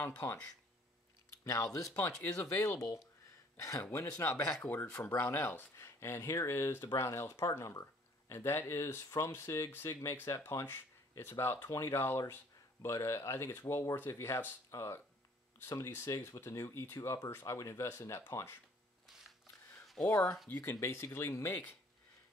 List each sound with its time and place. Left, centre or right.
0.0 s speech: left
1.4 s speech: left
3.8 s speech: left
20.0 s speech: centre
20.5 s speech: left